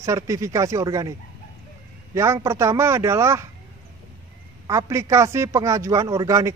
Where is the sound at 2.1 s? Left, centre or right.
Centre.